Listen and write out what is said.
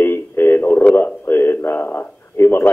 Ururada human.